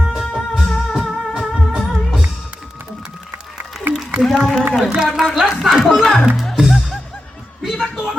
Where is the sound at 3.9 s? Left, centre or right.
Right.